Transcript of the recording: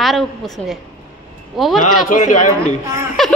ஆரவுக்கு பூசுங்க. ஒவ்வொருத்தரா பூசுங்க.